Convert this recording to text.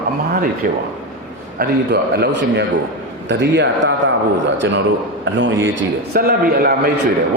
အမားတွေဖြစ်သွား။အဲ့ဒီအတွက်အလ္လာဟ်ရှင်မြတ်ကိုတတိယတတဖို့ဆိုတာကျွန်တော်တို့အလွန်အရေးကြီးတယ်။ဆက်လက်ပြီးအလာမိတ်ဆွေတယ်။